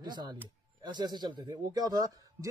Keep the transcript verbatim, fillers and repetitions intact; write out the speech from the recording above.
किसान लिए ऐसे ऐसे चलते थे। वो क्या होता था?